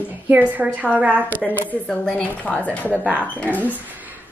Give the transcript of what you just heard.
Here's her towel rack, but then this is the linen closet for the bathrooms.